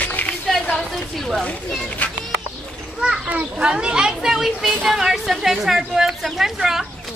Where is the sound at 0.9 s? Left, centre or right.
Centre.